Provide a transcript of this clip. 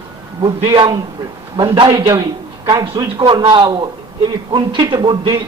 બુદ્ધિ આમ બંધાઈ જવી, કાંઈક સૂચકો ના આવો, એવી કુંઠિત બુદ્ધિ.